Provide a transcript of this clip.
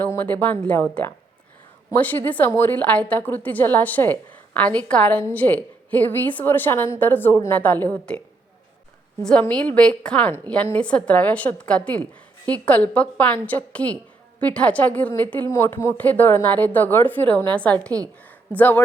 मध्ये बांधल्या होत्या. मशिदीसमोरील आयताकृती जलाशय आणि कारंजे हे 20 वर्षांनंतर जोडण्यात आले होते. जमील बेग खान यांनी 17व्या शतकातील ही कल्पक पानचक्की पिठाच्या गिरणीतील मोठमोठे दळणारे दगड फिरवण्यासाठी जवळ.